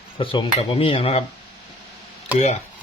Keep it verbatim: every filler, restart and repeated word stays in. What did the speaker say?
ผสมกับบ่มีอย่างนะครับ เกลือ